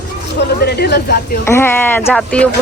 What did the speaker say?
হ্যাঁ, জাতীয়।